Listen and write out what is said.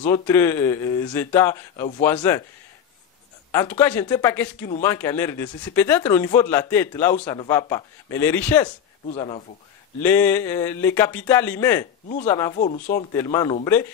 Autres États voisins. En tout cas, je ne sais pas qu'est-ce qui nous manque en RDC. C'est peut-être au niveau de la tête, là où ça ne va pas. Mais les richesses, nous en avons. Les capitales humains, nous en avons. Nous sommes tellement nombreux.